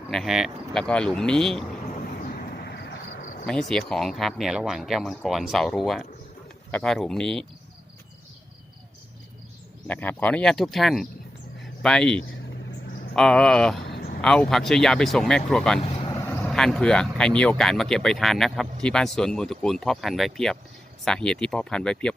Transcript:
นะฮะแล้วก็หลุมนี้ ไม่ให้เสียของครับเนี่ยระหว่างแก้วมังกรเสารั้ว แล้วก็หลุมนี้ นะครับ ขออนุญาตทุกท่าน ไป เอาผักชยาไปส่งแม่ครัวก่อน ทานเผื่อใครมีโอกาสมาเก็บไปทานนะครับ ที่บ้านสวนมูลตระกูลพ่อพันธุ์ไว้เพียบ สาเหตุที่พ่อพันธุ์ไว้เพียบ